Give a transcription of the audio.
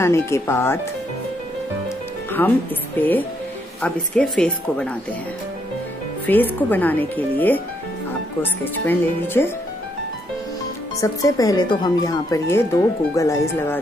बनाने के बाद हम इस पे अब इसके फेस को बनाते हैं। फेस को बनाने के लिए आपको स्केच पेन ले लीजिए। सबसे पहले तो हम यहाँ पर ये दो गूगल आईज लगा।